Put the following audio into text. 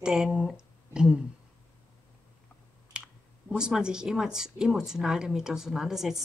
Denn muss man sich immer emotional damit auseinandersetzen.